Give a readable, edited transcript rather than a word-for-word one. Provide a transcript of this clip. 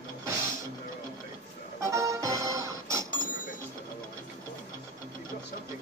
And there are bits that I like. There are bits that I like. You've got something.